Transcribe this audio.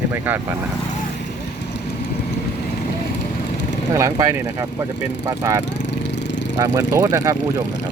ที่ไม่คาดฝันนะครับ ข้างหลังไปเนี่ยนะครับ ก็จะเป็นปราสาท เหมือนโต๊ดนะครับคุณผู้ชมนะครับ